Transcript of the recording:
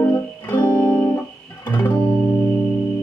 (no speech)